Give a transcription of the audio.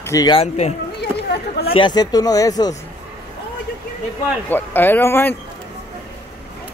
Gigante. Sí acepto uno de esos. ¿De cuál? A ver, mamá.